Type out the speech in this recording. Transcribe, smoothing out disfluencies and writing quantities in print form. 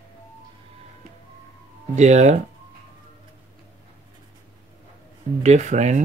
Their different.